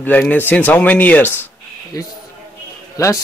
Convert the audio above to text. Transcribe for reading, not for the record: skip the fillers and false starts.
Blindness since how many years? It's last.